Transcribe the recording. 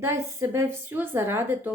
Дасть себе всю заради того.